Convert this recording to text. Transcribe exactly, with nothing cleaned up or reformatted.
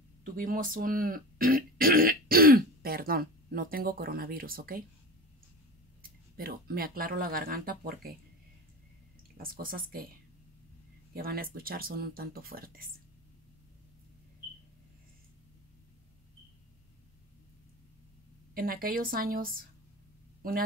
Tuvimos un... Perdón, no tengo coronavirus, ¿ok? Pero me aclaro la garganta porque las cosas que, que van a escuchar son un tanto fuertes. En aquellos años, una